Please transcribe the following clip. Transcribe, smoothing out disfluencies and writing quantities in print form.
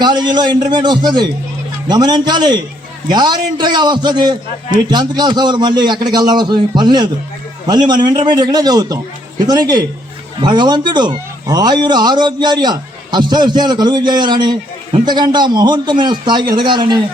కాలేజీలో ఇంటర్మీడియట్ వస్తుంది, గమనించాలి, గ్యారెంటీగా వస్తుంది. మీ 10th class వాళ్ళు మళ్ళీ ఎక్కడికి వెళ్ళవలసిన పని లేదు, మళ్ళీ మనం ఇంటర్మీడియట్ ఇక్కడే చదువుతాం. ఇతనికి భగవంతుడు ఆయుర ఆరోగ్యార్య అష్టవిషయాలు కలుగు చేయాలని, ఎంతకంటే మహోన్నతమైన స్థాయికి ఎదగాలని.